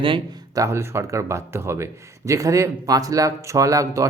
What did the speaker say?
নেয়, তাহলে সরকার বাধ্য হবে। যেখানে 5 লাখ, 6 লাখ, 10।